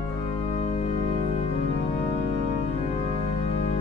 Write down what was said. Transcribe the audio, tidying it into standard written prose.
(no speech)